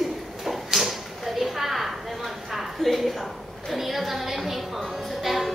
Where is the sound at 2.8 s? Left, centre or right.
Centre.